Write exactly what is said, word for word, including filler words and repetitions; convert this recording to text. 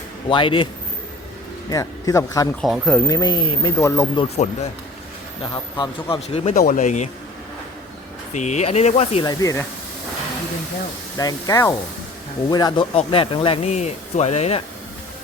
ไวดิ เนี่ยที่สำคัญของเขิงนี่ไม่ไม่โดนลมโดนฝนด้วยนะครับ ความชุ่มความชื้นไม่โดนเลยอย่างงี้ สีอันนี้เรียกว่าสีอะไรพี่เนี่ย สีแดงแก้ว แดงแก้วโอ้เวลาโดนออกแดดแรงๆนี่สวยเลยเนี่ย